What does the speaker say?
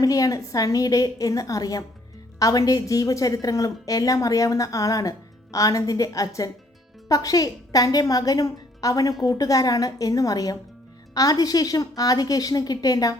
ഫാമിലിയാണ് സണ്ണിയുടെ എന്ന് അറിയാം. അവന്റെ ജീവചരിത്രങ്ങളും എല്ലാം അറിയാവുന്ന ആളാണ് ആനന്ദിന്റെ അച്ഛൻ. പക്ഷേ തന്റെ മകനും അവനും കൂട്ടുകാരാണ് എന്നും അറിയാം. ആദിശേഷം ആദികേശനും കിട്ടേണ്ട.